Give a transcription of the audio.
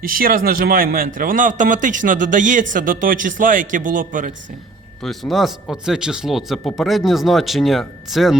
І ще раз нажимаємо Enter. Воно автоматично додається до того числа, яке було перед цим. Тобто у нас оце число — це попереднє значення, це.